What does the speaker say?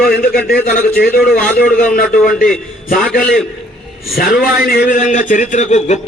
ఎందుకంటే తనకు చేదోడు వాదోడుగా ఉన్నటువంటి చాకలి సర్వాయిని ఏ విధంగా చరిత్రకు గొప్ప.